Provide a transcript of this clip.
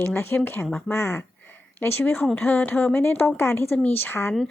และเข้มแข็งมากๆ ในชีวิตของเธอ เธอไม่ได้ต้องการที่จะมีฉัน